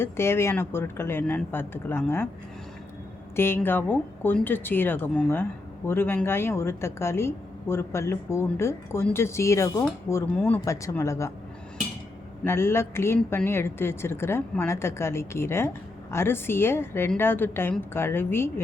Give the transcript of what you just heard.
தேவையான பொருட்கள் என்னன்னு பார்த்துக்கலாங்க. தேங்காவும் கொஞ்சம் சீரகமுங்க, ஒரு வெங்காயம், ஒரு தக்காளி, ஒரு பல் பூண்டு, கொஞ்சம் சீரகம், ஒரு 3 பச்சை மிளகாய். நல்லா க்ளீன் பண்ணி எடுத்து வச்சுருக்கிற மணத்தக்காளி கீரை. அரிசியை ரெண்டாவது டைம் கழுவி.